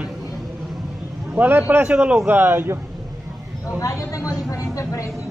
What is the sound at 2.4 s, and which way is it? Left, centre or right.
Speech, right.